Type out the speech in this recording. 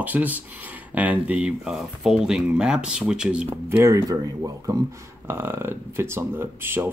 Boxes and the folding maps, which is very, very welcome. Fits on the shelf.